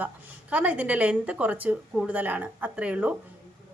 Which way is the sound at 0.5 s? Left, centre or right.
Right.